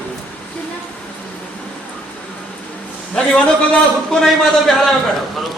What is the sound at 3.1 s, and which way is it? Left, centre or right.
A man's voice, centre.